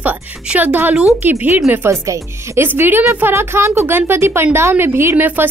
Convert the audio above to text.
श्रद्धालुओं की भीड़ में फंस गई। इस वीडियो में फराह खान को गणपति पंडाल में भीड़ में फंस।